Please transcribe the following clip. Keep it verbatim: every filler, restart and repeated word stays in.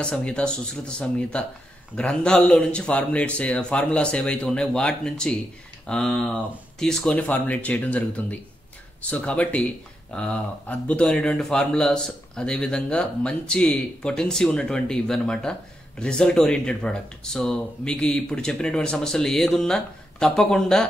సంహిత, సుశ్రుత సంహిత గ్రంథాల్లో నుంచి formulates formulas ఏవైతే ఉన్నాయో వాటి నుంచి తీసుకొని ఫార్ములేట్ చేయడం జరుగుతుంది. సో కాబట్టి అద్భుతమైనటువంటి ఫార్ములాస్, అదేవిధంగా మంచి పొటెన్సీ ఉన్నటువంటి ఇవన్నమాట, result oriented product. So మీకు ఇప్పుడు చెప్పినటువంటి సమస్యలు ఏదున్నా తప్పకుండా.